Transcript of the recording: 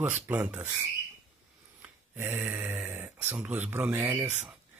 Duas plantas. São duas bromélias.